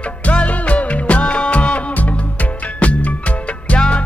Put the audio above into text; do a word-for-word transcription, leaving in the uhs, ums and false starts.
Gully where we want.